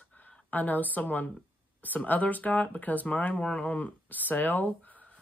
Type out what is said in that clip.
I know some others got because mine weren't on sale.